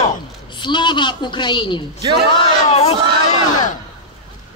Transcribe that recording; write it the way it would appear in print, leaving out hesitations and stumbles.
Слава Україні! Героям України!